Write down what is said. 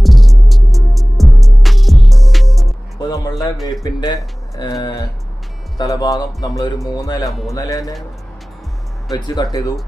അപ്പോൾ നമ്മളുടെ വേപ്പിന്റെ തലഭാഗം നമ്മളൊരു മൂന്നില തന്നെ വെച്ച് കട്ട് ചെയ്തു.